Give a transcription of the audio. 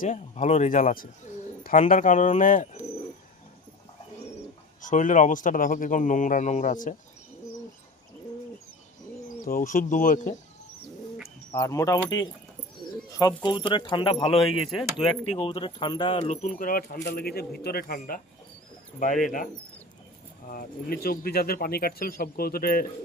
ভালো রেজাল্ট আছে। ঠান্ডার কারণে শরীরের অবস্থাটা দেখো কিরকম নোংরা নোংরা আছে। তো ওষুধ দেবো একে। আর মোটামুটি সব কবুতরের ঠান্ডা ভালো হয়ে গেছে, দু একটি কবুতরের ঠান্ডা নতুন করে আবার ঠান্ডা লেগেছে, ভিতরে ঠান্ডা বাইরে না। আর এমনি চোখ দিয়ে যাদের পানি কাটছিল সব কবুতরে।